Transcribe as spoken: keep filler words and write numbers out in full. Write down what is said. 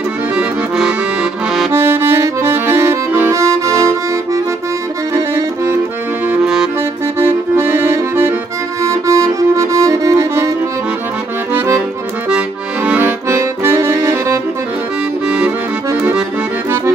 (no speech)